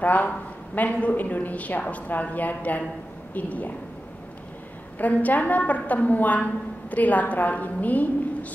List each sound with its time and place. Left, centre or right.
0.0 s a woman's voice: left
4.9 s a woman's voice: left